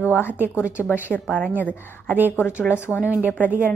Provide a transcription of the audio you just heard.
വിവാഹത്തെക്കുറിച്ച് ബഷീർ പറഞ്ഞത്. അതേക്കുറിച്ചുള്ള സോനുവിന്റെ പ്രതികരണം.